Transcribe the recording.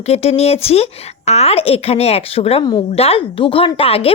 কেটে নিয়েছি। আর এখানে 100 গ্রাম মুগ ডাল 2 ঘন্টা আগে।